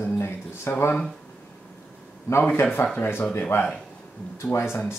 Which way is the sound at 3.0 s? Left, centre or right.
Left.